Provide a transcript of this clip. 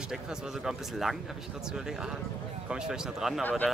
Steckpass war sogar ein bisschen lang, habe ich kurz überlegt, komme ich vielleicht noch dran, aber da